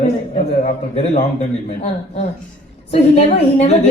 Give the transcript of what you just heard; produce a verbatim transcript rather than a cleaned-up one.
ಅದು after very long time we met. So he never he never.